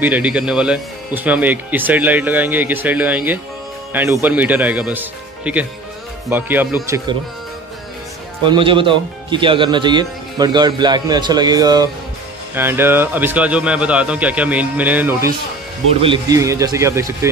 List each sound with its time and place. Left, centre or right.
0.0 s a man's voice: centre
8.5 s a man's voice: centre